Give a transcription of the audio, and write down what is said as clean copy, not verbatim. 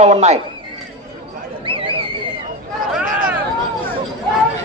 ఉన్నాయి.